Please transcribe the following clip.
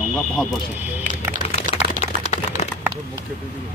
बहुत बहुत शुक्रिया।